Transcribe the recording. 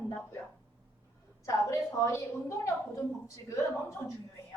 한다고요. 자, 그래서 이 운동량 보존 법칙은 엄청 중요해요.